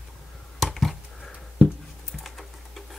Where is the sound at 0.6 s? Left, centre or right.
Centre.